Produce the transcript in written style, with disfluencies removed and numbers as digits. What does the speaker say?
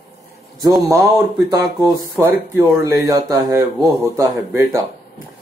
जो माँ और पिता को स्वर्ग की ओर ले जाता है वो होता है बेटा।